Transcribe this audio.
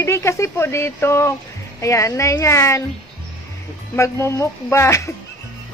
Hindi kasi po dito. Ayan na yan. Magmumukbang.